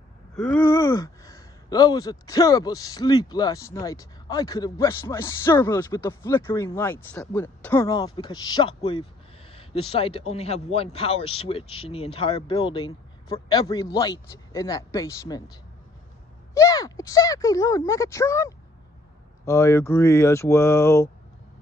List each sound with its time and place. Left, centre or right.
0.4 s a man's voice: centre
16.5 s speech: centre